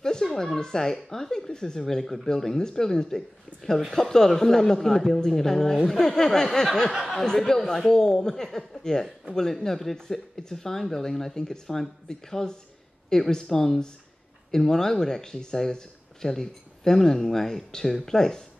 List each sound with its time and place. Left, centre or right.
0.0 s speech: centre